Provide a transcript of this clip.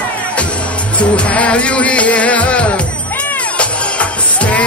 To have you here. Stay.